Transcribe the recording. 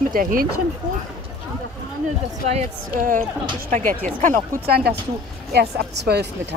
Mit der Hähnchenbrust und da vorne, das war jetzt Spaghetti. Es kann auch gut sein, dass du erst ab 12 Mittag.